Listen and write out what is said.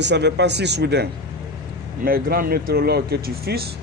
Savais pas si soudain, mais grand météorologue que tu fusses.